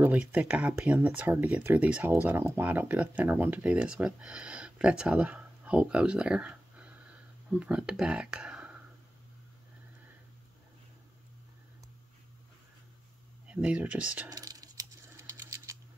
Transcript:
Really thick eye pin that's hard to get through these holes. I don't know why I don't get a thinner one to do this with. But that's how the hole goes there from front to back. And these are just